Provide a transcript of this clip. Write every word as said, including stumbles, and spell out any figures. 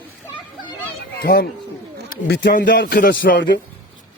Tam bir tane de arkadaş vardı.